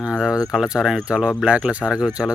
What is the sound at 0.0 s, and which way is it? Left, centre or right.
Speech, centre.